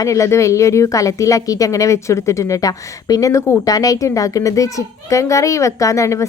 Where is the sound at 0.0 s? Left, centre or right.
Left.